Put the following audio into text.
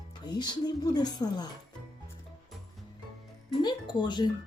Пишний буде салат. Не кожен.